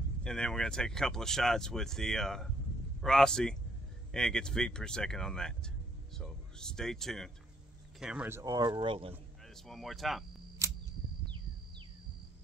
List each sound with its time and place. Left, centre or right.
0.2 s speech: centre; by 9.1 s right
9.7 s speech: centre
10.6 s camera: centre